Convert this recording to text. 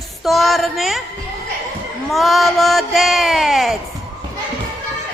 Сторони. Молодець.